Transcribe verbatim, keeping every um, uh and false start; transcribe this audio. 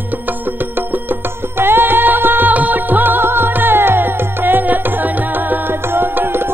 એવા ઉઠો રે એ લખના જોગી.